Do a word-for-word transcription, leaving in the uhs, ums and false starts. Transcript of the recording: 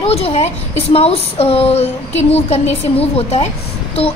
जो है इस माउस के मूव करने से मूव होता है। तो।